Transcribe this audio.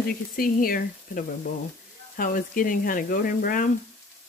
As you can see here, put over a bowl, how it's getting kind of golden brown.